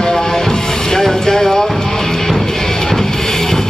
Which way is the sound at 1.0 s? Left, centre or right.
Centre.